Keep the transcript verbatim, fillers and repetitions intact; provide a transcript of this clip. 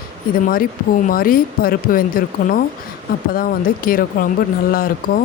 இது மாதிரி பூ மாதிரி பருப்பு வெந்திருக்கணும். அப்போ தான் வந்து கீரை குழம்பு நல்லாயிருக்கும்.